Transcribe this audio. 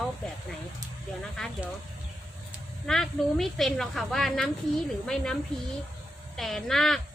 แบบไหน เดี๋ยวนะคะ เดี๋ยว นาคดูไม่เป็นหรอกค่ะว่าน้ำพีหรือไม่น้ำพีแต่นาค